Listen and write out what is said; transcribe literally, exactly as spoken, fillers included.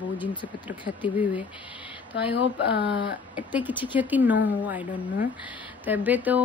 ବହୁତ ଜିନିଷପତ୍ର କ୍ଷତି ବି ହୁଏ। ତ I Hope ଏତେ କିଛି କ୍ଷତି ନ ହଉ, I don't know. ତ ଏବେ ତ।